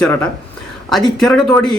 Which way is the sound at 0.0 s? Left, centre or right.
Centre.